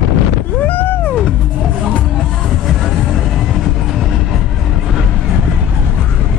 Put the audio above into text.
Woo!